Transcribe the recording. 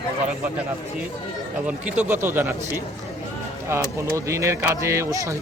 মোবারকবাদ জানাচ্ছি এবং কৃতজ্ঞতাও জানাচ্ছি। কোনো দিনের কাজে উৎসাহিত।